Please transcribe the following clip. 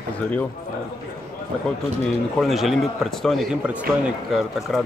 Opozoril. Ne. Tako tudi nikoli ne želim biti predstojnik in predstojnik, ker takrat.